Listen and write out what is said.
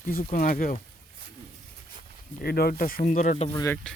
কিছুক্ষণ আগেও। এটাও একটা সুন্দর একটা প্রজেক্ট।